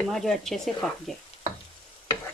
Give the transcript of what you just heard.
जो अच्छे से पक जाए।